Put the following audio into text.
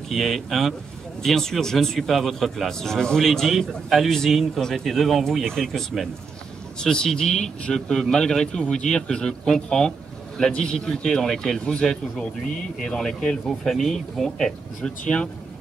Qui est un. Bien sûr, je ne suis pas à votre place. Je vous l'ai dit à l'usine quand j'étais devant vous il y a quelques semaines. Ceci dit, je peux malgré tout vous dire que je comprends la difficulté dans laquelle vous êtes aujourd'hui et dans laquelle vos familles vont être. Je tiens